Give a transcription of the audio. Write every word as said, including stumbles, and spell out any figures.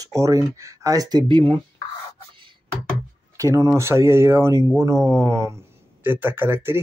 O-ring a este Veemon, que no nos había llegado ninguno de estas características.